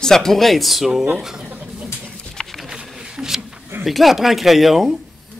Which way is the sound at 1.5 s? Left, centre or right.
Right.